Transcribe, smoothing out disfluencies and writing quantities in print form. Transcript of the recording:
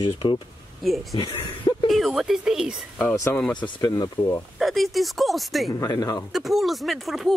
You just poop? Yes. Ew, what is this? Oh, someone must have spit in the pool. That is disgusting. I know. The pool is meant for poop.